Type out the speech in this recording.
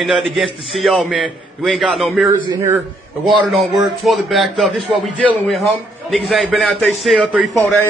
Ain't nothing against the CO, man. We ain't got no mirrors in here. The water don't work. Toilet backed up. This what we dealing with, homie. Niggas ain't been out they cell 3-4 days.